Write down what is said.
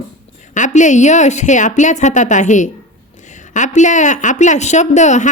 आपले यश हे आपल्याच हातात आहे. आपला शब्द हा.